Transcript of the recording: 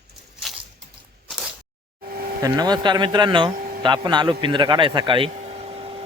तर नमस्कार मित्रांनो, तर आपण आलो पिंजरा काढाय सकाळी.